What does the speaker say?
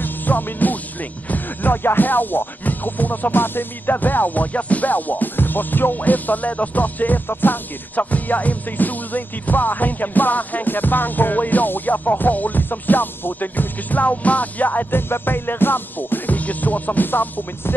Som en musling. Når jeg hærger mikrofoner, så var det mit erhverver. Jeg sværger. Vores show efterlader stof til eftertanke. Tager flere MC's ud end dit far, han kan banke. Han kan banke. På et år, jeg får hår ligesom shampoo. Den lyriske slagmark, jeg er den verbale Rambo. Ikke sort som Sambo, men.